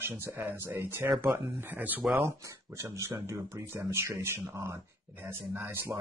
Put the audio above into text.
As a tear button as well, which I'm just going to do a brief demonstration on. It has a nice large